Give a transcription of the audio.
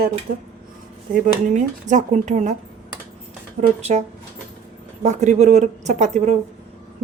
तयार होतं. तर हे बरणी मी झाकून ठेवणार. रोजच्या भाकरीबरोबर, चपातीबरोबर.